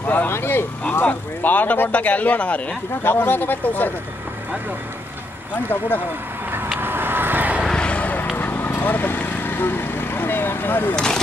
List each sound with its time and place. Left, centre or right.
0.0 s speech: left
0.3 s speech: left
1.0 s speech: left
3.0 s speech: left
6.8 s vehicle: right
7.7 s vehicle: left
8.4 s vehicle: left